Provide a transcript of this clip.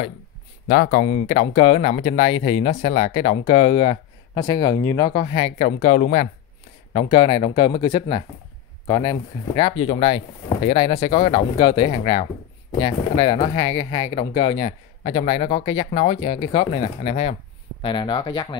Đó, còn cái động cơ nó nằm ở trên đây thì nó sẽ là cái động cơ, nó sẽ gần như nó có hai cái động cơ luôn mấy anh. Động cơ này động cơ mới cưa xích nè. Còn anh em ráp vô trong đây thì ở đây nó sẽ có cái động cơ tỉa hàng rào nha. Ở đây là nó hai cái động cơ nha. Ở trong đây nó có cái dắt nối cái khớp này nè, anh em thấy không? Đây nè, đó cái dắt này.